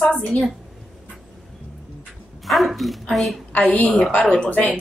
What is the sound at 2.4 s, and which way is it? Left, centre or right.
Speech, centre.